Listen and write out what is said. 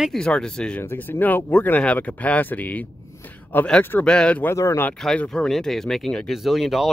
Make these hard decisions. They can say, no, we're going to have a capacity of extra beds, whether or not Kaiser Permanente is making a gazillion dollars.